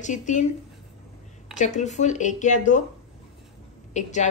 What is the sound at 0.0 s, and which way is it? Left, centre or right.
Speech, left.